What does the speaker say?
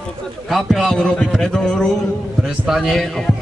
Kapela urobí predohru, prestane a